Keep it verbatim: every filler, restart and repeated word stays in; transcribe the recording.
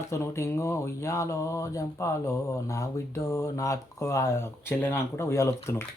నువ్వు టింగో ఉయ్యాలో జంపాలో నా బిడ్డో నా చెల్లెనా అనుకుంటా ఉయ్యాలు ఊపుతున్నావు.